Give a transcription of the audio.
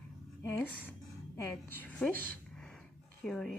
S H fish, curious.